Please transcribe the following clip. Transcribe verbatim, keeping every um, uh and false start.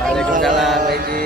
Waalaikumsalam.